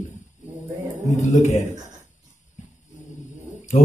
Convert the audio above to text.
You need to look at it.